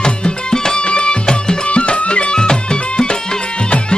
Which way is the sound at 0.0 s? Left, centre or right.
Left.